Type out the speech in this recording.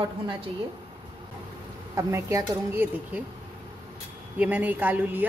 होना चाहिए। अब मैं क्या करूँगी, ये देखिए, ये मैंने एक आलू लिया।